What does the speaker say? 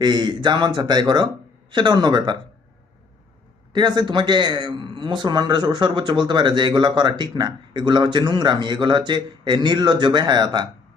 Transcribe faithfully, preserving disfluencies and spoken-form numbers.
এই যা মন তাই করো, সেটা অন্য ব্যাপার, ঠিক আছে? তোমাকে মুসলমানরা সর্বোচ্চ বলতে পারে যে এগুলো করা ঠিক না, এগুলো হচ্ছে নোংরামি, এগুলো হচ্ছে নির্লজ্জ বেহায়াতা।